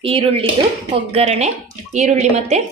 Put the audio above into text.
ಈರುಳ್ಳಿದು ಒಗ್ಗರಣೆ, ಈರುಳ್ಳಿ ಮತ್ತು.